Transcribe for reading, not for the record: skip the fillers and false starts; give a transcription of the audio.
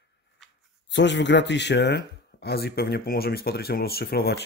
Coś w gratisie. Azji pewnie pomoże mi z Patrycją rozszyfrować.